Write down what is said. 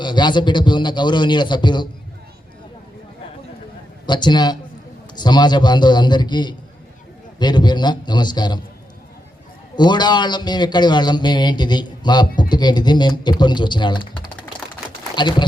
వ్యాసపీఠపై ఉన్న గౌరవనీయ సభ్యులు, వచ్చిన సమాజ బాంధవులందరికీ పేరు పేరున నమస్కారం. ఓడాళ్ళం మేము, ఎక్కడి వాళ్ళం, మేము ఏంటిది, మా పుట్టుకేంటిది, మేము ఎప్పటి నుంచి వచ్చిన వాళ్ళం, అది.